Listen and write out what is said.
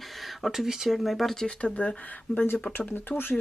Oczywiście jak najbardziej wtedy będzie potrzebny tusz.